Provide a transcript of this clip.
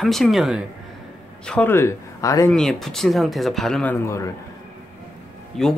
30년을 혀를 아랫니에 붙인 상태에서 발음하는 거를.